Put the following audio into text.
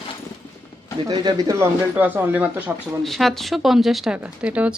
ভিতরে, এটার ভিতরে লং বেল্টও আছে, অনলি মাত্র 750। 750 টাকা। তো এটা হচ্ছে।